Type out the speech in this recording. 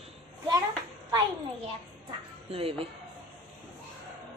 గడప పైన ఎత్తా. నువ్వేవి.